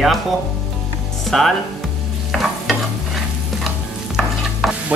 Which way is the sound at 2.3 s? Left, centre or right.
Centre.